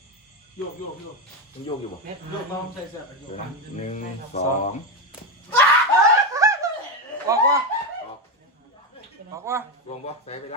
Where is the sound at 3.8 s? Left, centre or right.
Centre.